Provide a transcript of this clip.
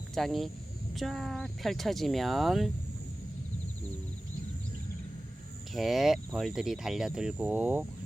목장이 쫙 펼쳐지면 이렇게 벌들이 달려들고.